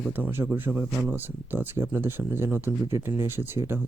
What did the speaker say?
স্বাগতম। আশা করি সবাই ভালো আছেন। তো আজকে আপনাদের সামনে যে নতুন ভিডিওটি নিয়ে এসেছি এটা।